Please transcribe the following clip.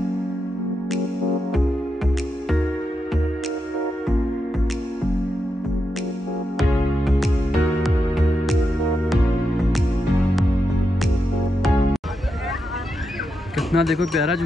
कितना देखो प्यारा।